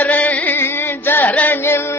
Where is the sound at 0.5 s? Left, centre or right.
Left.